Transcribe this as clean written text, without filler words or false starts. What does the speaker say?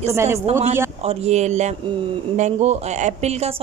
तो मैंने वो दिया। और ये मैंगो एप्पल का।